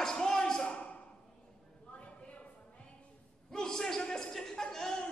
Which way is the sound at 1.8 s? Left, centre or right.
Left.